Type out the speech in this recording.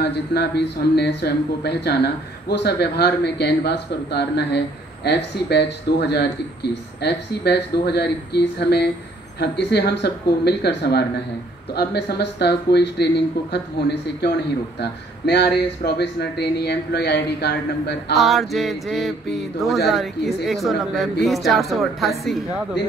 जितना भी हमने स्वयं को पहचाना वो सब व्यवहार में कैनवास पर उतारना है। FC batch 2021, FC batch 2021 इसे हम सबको मिलकर संवारना है। तो अब मैं समझता कोई इस ट्रेनिंग को ख़त्म होने से क्यों नहीं रोकता। मैं RAS professional trainee, employee ID card number RJJP 2021 190 20 488। दिन।